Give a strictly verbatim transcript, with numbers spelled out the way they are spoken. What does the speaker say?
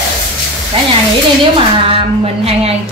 Cả nhà nghĩ đi, nếu mà mình hàng ngày.